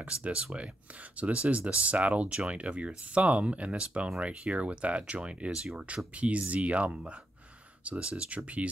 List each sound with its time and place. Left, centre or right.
0.0 s speech: right
5.5 s speech: centre
6.1 s speech: right